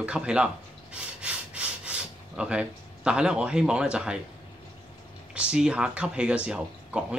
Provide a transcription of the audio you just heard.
吸氣啦。OK，但係咧，我希望咧就係試下吸氣嘅時候講。